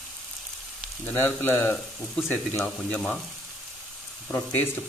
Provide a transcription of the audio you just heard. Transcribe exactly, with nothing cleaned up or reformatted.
இந்த நேரத்தில் உப்பு சேர்த்துக்கலாம் கொஞ்சமாக. அப்புறம் டேஸ்ட்.